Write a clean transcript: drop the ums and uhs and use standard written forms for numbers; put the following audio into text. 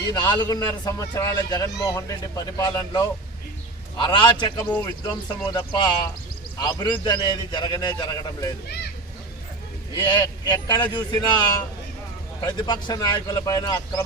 ఈ 4.5 సంవత్సరాల జగన్మోహన్ రెడ్డి పరిపాలనలో అరాచకము, విధ్వంసము తప్ప అభివృద్ధి అనేది జరగడం లేదు. ఎక్కడ చూసినా ప్రతిపక్ష నాయకులపైన అక్రమ.